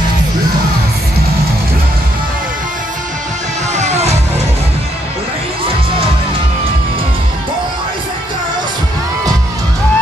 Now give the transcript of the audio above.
Ladies and gentlemen, boys and girls.